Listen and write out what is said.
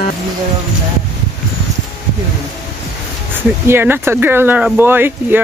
Neither of that. You're not a girl nor a boy. You're